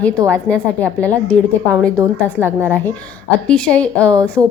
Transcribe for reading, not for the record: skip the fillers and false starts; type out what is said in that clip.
तो वाचण्यासाठी आपल्याला 1.5 ते 1.75 तास लागणार आहे. अतिशय सोपा.